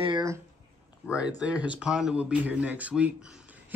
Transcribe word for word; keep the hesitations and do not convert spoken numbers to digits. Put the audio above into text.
There, right there. His panda will be here next week.